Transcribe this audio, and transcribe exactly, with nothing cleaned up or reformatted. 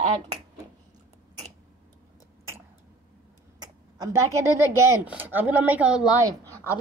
I'm back at it again. I'm gonna make a live. I'm